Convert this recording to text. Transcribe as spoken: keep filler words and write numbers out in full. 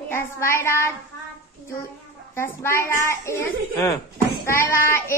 The spider do the spider is အင်း the spider.